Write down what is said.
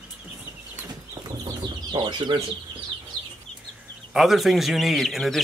Oh, I should mention, other things you need in addition.